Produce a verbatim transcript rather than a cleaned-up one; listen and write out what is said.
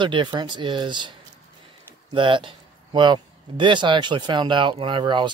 Other difference is that, well, this I actually found out whenever I was